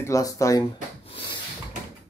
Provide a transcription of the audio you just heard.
Last time.